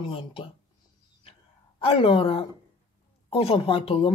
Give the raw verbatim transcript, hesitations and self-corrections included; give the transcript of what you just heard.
Niente. Allora, cosa ho fatto io?